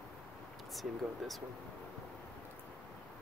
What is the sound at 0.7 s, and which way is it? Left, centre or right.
Speech, centre.